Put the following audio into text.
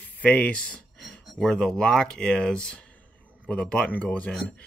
Face where the lock is, where the button goes in,